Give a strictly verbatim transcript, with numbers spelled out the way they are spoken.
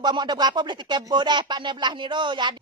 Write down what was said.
Mak ada berapa boleh tiga bo dah empat enam belas ni ro. Jadi.